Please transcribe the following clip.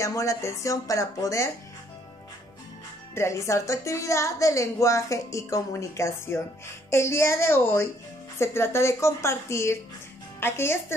Llamó la atención para poder realizar tu actividad de lenguaje y comunicación. El día de hoy se trata de compartir aquellas